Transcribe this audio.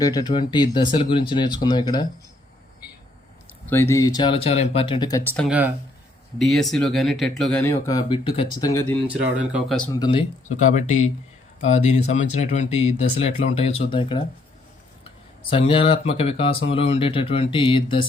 ఉండేటటువంటి దశల గురించి నేర్చుకుందాం ఇక్కడ. సో ఇది చాలా చాలా ఇంపార్టెంట్. ఖచ్చితంగా డిఎస్సిలో కానీ టెట్లో కానీ ఒక బిట్టు ఖచ్చితంగా దీని నుంచి రావడానికి అవకాశం ఉంటుంది. సో కాబట్టి దీనికి సంబంధించినటువంటి దశలు ఎట్లా ఉంటాయో చూద్దాం. ఇక్కడ సంజ్ఞానాత్మక వికాసంలో ఉండేటటువంటి దశ.